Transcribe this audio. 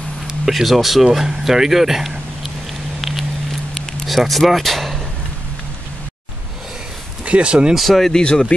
which is also very good. So that's that. Okay, so on the inside, these are the